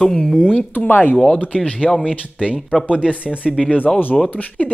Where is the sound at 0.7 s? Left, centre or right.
Left.